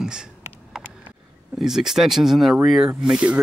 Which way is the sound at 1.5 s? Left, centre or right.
Centre.